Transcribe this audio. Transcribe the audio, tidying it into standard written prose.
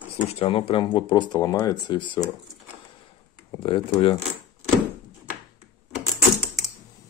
Слушайте, оно прям вот просто ломается и все. До этого я.